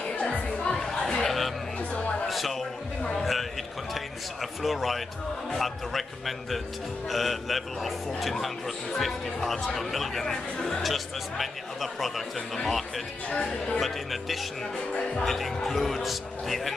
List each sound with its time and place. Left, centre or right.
0.1 s music: left
0.5 s music: centre
1.2 s a sound: centre
1.8 s music: left
2.2 s a sound: centre
3.9 s a man's voice: centre
13.3 s speech: left
13.7 s a man's voice: centre
15.0 s speech: left
15.2 s a man's voice: centre